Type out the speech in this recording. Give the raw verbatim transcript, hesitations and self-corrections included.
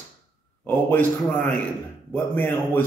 Always crying. What man always